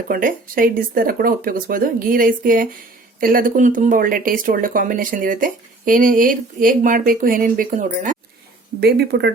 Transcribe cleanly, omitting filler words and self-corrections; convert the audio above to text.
ಮಾಡ್ಕೊಂಡ್ರೆ side dish ಥರ ಕೂಡ ಉಪಯೋಗಿಸ್ಬೋದು. ಗೀ ರೈಸ್ಗೆ ಎಲ್ಲದಕ್ಕೂ ತುಂಬ ಒಳ್ಳೆ ಟೇಸ್ಟ್, ಒಳ್ಳೆ ಕಾಂಬಿನೇಷನ್ ಇರುತ್ತೆ. ಹೇಗೆ ಮಾಡಬೇಕು, ಏನೇನು ಬೇಕು ನೋಡೋಣ. Baby potato.